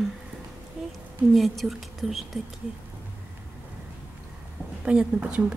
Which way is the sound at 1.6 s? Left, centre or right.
Centre.